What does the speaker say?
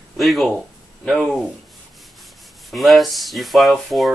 Legal. No. Unless you file for